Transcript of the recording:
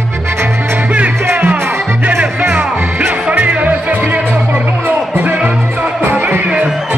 ¡Lista! Y ahí está la salida de este primer 2x1. Levanta cuadriles.